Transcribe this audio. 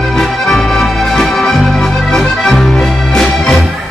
(no speech)